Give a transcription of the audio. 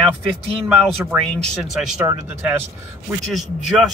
Now 15 miles of range since I started the test, which is just